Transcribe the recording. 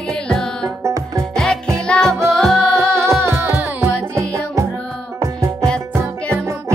গেল একলাব। আজি আমরা এত কেন।